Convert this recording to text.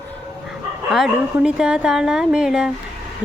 ಹಾಡು ಕುಣಿತ ತಾಳ ಮೇಳ.